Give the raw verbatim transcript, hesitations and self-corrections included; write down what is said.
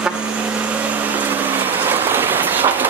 (no speech)